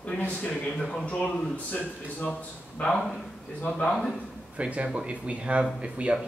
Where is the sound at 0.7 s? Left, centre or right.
Centre.